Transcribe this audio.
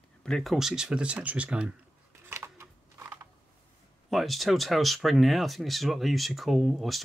But of course it's for the Tetris game. Right, it's Telltale Spring now. I think this is what they used to call, or still